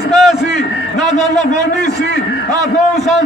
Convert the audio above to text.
Στάζει να δολοφονήσει αθώους.